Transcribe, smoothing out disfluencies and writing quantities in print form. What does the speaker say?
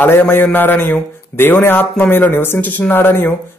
ఆలయమై ఉన్నారనియు దేవుని ఆత్మ మీలో నివసించుచున్నాడనియు.